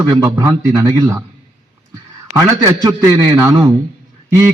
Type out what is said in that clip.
ಎಂಬ ಭ್ರಾಂತಿ ನನಗಿಲ್ಲ. ಹಣತೆ ಹಚ್ಚುತ್ತೇನೆ ನಾನು ಈ.